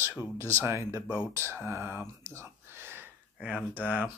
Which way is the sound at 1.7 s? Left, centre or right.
Right.